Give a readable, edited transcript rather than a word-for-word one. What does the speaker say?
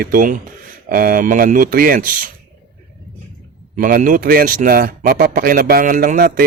Itong mga nutrients. Mga nutrients na mapapakinabangan lang natin.